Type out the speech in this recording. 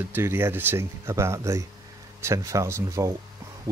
Do the editing about the 10,000 volt.